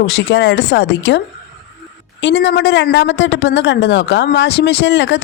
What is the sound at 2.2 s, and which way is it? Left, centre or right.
Speech, left.